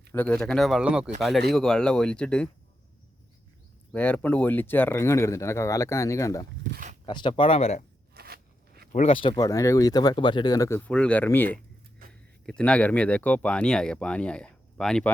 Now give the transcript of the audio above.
അതൊക്കെ ചെക്കന്റെ വെള്ളം നോക്ക്, കാലിലടിക്കൊക്കെ വെള്ളം ഒലിച്ചിട്ട് വേർപ്പുണ്ട് ഒലിച്ച് ഇറങ്ങാണ് കിടന്നിട്ട്. അതൊക്കെ കാലൊക്കെ നനഞ്ഞിക്കണ്ട. കഷ്ടപ്പാടാണ് വരാൻ, ഫുൾ കഷ്ടപ്പാട്. അതിന്റെ ഈത്തപ്പഴമൊക്കെ പറിച്ചിട്ട് കണ്ടൊക്കെ ഫുൾ ഗർമിയെ, കിത്തനാ ഗർമിയെ. ദേക്കോ പാനി ആയ, പാനി ആയ, പാനി.